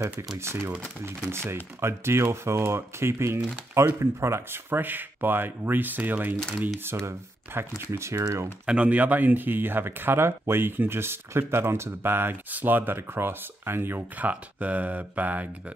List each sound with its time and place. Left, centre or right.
0.4 s speech: right
6.8 s speech: right
8.6 s speech: right